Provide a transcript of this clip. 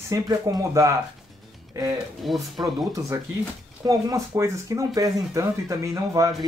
Sempre acomodar os produtos aqui com algumas coisas que não pesem tanto e também não vá